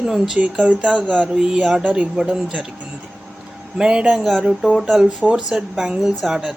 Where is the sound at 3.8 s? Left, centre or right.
Centre.